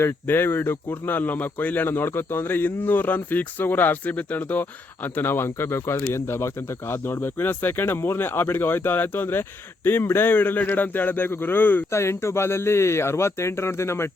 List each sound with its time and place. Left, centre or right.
0.0 s speech: left